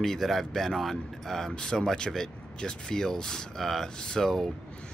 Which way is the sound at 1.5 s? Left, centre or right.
Centre.